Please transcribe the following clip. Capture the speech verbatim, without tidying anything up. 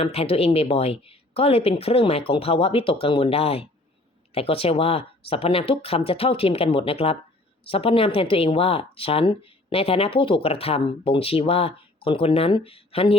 แทนตัวเองบ่อยๆ ก็เลยเป็นเครื่องหมายของภาวะวิตกกังวลได้ แต่ก็ใช่ว่าสรรพนามทุกคำจะเท่าเทียมกันหมดนะครับ สรรพนามแทนตัวเองว่า ฉัน ในฐานะผู้ถูกกระทำบ่งชี้ว่าคนคนนั้นหันเห